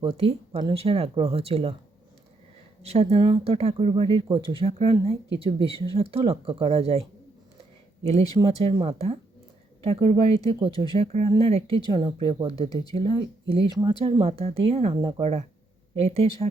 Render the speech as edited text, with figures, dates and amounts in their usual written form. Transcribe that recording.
প্রতি মানুষের আগ্রহ ছিল। সাধারণত ঠাকুরবাড়ির কচু শাক রান্নায় কিছু বিশেষত্ব লক্ষ্য করা যায়। ইলিশ মাছের মাথা। ঠাকুরবাড়িতে কচু শাক রান্নার একটি জনপ্রিয় পদ্ধতি ছিল ইলিশ মাছের মাথা দিয়ে রান্না করা। এতে শাক।